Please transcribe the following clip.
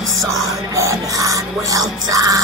Simon and Wilson.